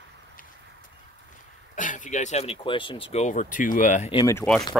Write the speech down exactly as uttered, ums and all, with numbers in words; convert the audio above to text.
If you guys have any questions, go over to uh, Image Wash.